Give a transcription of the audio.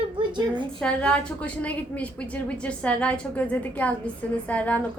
Bıcır. Serra çok hoşuna gitmiş. Bıcır bıcır Serra'yı çok özledik yazmışsınız. Serra'nın.